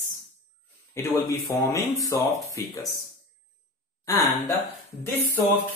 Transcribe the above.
It will be forming soft feces. And this soft